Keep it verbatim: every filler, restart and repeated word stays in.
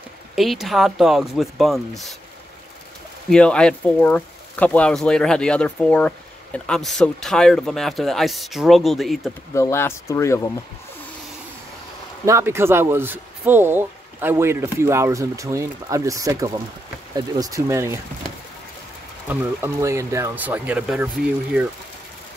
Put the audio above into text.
Eight hot dogs with buns. You know, I had four. A couple hours later, had the other four. And I'm so tired of them after that. I struggled to eat the, the last three of them. Not because I was full. I waited a few hours in between. I'm just sick of them. It was too many. I'm, gonna, I'm laying down so I can get a better view here.